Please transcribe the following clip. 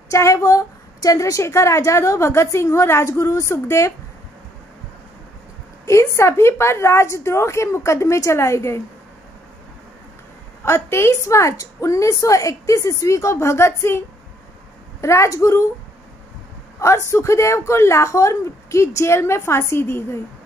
चाहे वो चंद्रशेखर आजाद हो, भगत सिंह हो, राजगुरु, सुखदेव, इन सभी पर राजद्रोह के मुकदमे चलाए गए। और 23 मार्च 1931 ईस्वी को भगत सिंह, राजगुरु और सुखदेव को लाहौर की जेल में फांसी दी गई।